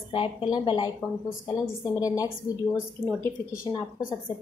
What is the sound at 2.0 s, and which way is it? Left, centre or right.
Speech, centre.